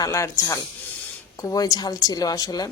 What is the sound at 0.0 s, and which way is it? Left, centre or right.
Speech, left.